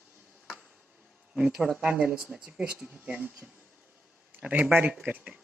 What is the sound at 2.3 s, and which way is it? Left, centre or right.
Speech, centre.